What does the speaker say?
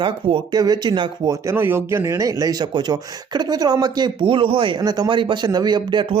રાખવો કે વેચી નાખવો તેનો યોગ્ય નિર્ણય લઈ શકો છો. ખેડૂત મિત્રો, આમાં ક્યાંય ભૂલ હોય અને તમારી પાસે નવી અપડેટ હોય.